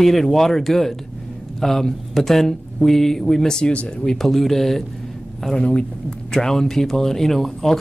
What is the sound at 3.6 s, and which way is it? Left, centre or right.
Speech, left.